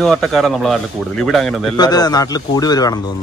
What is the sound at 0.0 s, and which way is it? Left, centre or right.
Speech, centre.